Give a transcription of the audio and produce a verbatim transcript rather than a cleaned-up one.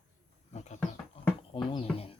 นะครับเนาะโคมลงแน่นๆ